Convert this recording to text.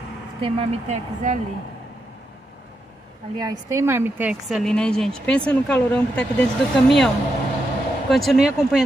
Tem marmitex ali. Aliás, tem marmitex ali, né, gente? Pensa no calorão que tá aqui dentro do caminhão. Continue acompanhando.